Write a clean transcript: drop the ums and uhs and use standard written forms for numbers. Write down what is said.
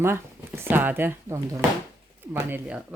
Sade dondurma. Vanilya.